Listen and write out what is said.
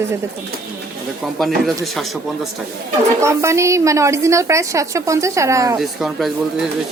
দেখুন। আমাদের কোম্পানির আছে 750 টাকা। আচ্ছা, কোম্পানি মানে অরিজিনাল প্রাইস 750 আর ডিসকাউন্ট প্রাইস বলতে।